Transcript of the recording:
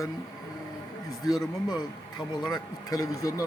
Ben izliyorum ama tam olarak televizyondan.